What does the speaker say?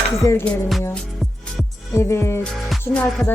Güzel görünüyor. Evet. Şimdi arkadaşlar.